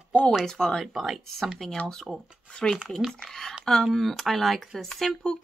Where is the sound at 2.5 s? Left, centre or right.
Left.